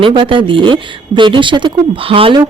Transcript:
পাতা দিয়ে ব্রেডের সাথে খুব ভালো।